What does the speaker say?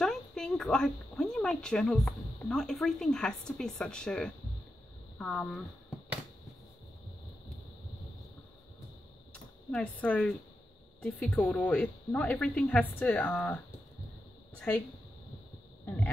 Don't think, like, when you make journals, not everything has to be such a, you know, so difficult, or not everything has to take an